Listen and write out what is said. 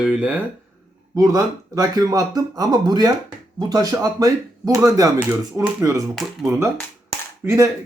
Buradan rakibimi attım ama buraya bu taşı atmayıp buradan devam ediyoruz. Unutmuyoruz bunu da. Yine.